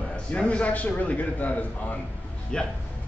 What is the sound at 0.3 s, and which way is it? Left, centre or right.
A man's voice, left.